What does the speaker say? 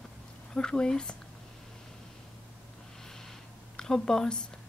Hot waves, hot bars.